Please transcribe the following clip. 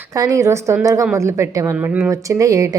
కానీ ఈరోజు తొందరగా మొదలు పెట్టామన్నమాట. మేము వచ్చిందే 8.